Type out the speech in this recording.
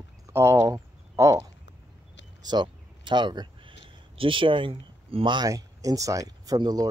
all, all. So, however, just sharing my insight from the Lord.